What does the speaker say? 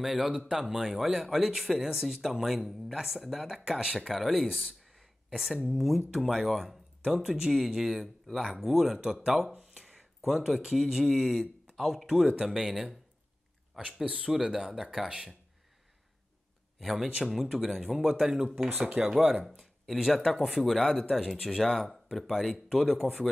Melhor do tamanho. Olha, olha a diferença de tamanho da caixa, cara. Olha isso. Essa é muito maior, tanto de largura total, quanto aqui de altura também, né? A espessura da caixa. Realmente é muito grande. Vamos botar ele no pulso aqui agora. Ele já está configurado, tá, gente? Eu já preparei toda a configuração.